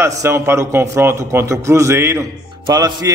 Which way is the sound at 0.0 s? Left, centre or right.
Right.